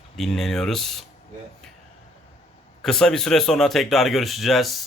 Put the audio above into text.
Dinleniyoruz. Kısa bir süre sonra tekrar görüşeceğiz.